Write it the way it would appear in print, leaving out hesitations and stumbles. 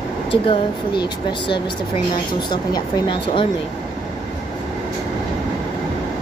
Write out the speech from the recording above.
To go for the express service to Fremantle, stopping at Fremantle only.